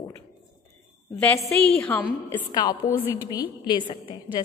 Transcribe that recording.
वैसे ही हम इसका अपोजिट भी ले सकते हैं।